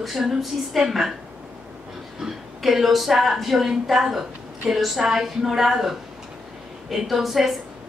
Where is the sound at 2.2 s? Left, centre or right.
Centre.